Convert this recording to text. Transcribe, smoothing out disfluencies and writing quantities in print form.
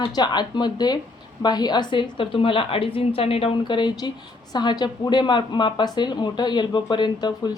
6च्या आतमध्ये बाही असेल तर तुम्हाला 2.5 इंचाने डाऊन करायची. 6च्या पुढे माप असेल मोठं, एल्बोपर्यंत फुल.